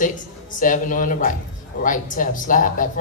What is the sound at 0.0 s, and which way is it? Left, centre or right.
Speech, left.